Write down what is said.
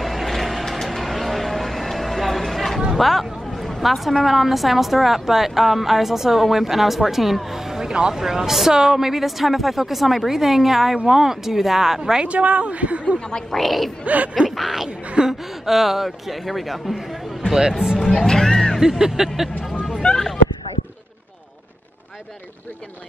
Well, last time I went on this, I almost threw up, but I was also a wimp and I was 14. We can all throw up. So maybe this time if I focus on my breathing, I won't do that. Right, Joelle? I'm like, breathe, you'll be fine. Okay, here we go. Blitz. I better freaking land.